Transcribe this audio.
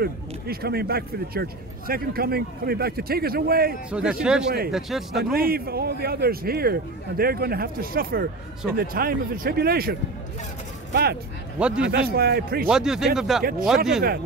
He's coming back for the church. Second coming, coming back to take us away. So the church, away, the church, the and leave all the others here, and they're going to have to suffer in the time of the tribulation. Bad. What do you think? That's why I preach. What do you think of that? What do you?